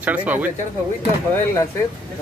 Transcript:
Echar su agüita. Echar su agüita para darle la sed.